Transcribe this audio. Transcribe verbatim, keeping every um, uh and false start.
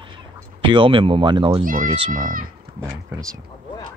비가 오면 뭐 많이 나오는지 모르겠지만, 네, 그래서.